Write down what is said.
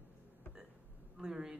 Lou Reed.